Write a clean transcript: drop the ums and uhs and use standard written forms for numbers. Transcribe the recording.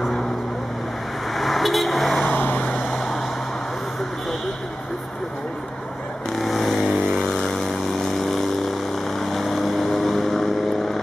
(no speech)